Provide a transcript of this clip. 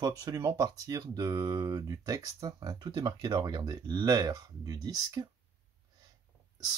Faut absolument partir du texte, hein, tout est marqué là, regardez, l'aire du disque,